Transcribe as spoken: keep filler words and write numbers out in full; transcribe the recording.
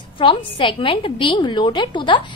From segment being loaded to the